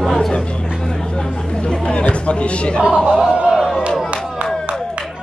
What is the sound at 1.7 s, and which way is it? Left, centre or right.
Speech, left.